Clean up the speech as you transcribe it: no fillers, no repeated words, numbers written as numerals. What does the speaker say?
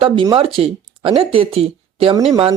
બીમાર છે અને તેથી તેમની માંદગી.